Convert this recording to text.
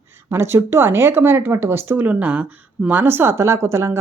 మన చుట్టూ అనేకమైనటువంటి వస్తువులున్న మనసు అతలాకుతలంగా.